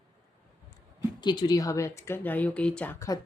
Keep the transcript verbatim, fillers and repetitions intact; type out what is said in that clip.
খিচুড়ি হবে আজকে। যাই হোক, এই চা খাচ্ছি।